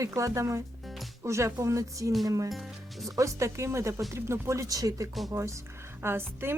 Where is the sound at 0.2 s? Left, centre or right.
Right.